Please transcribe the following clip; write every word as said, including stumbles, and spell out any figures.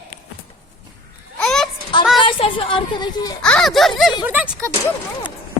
Evet. Arkadaşlar, şu arkadaki Aa, dur dur, buradan çıkabilirim, evet.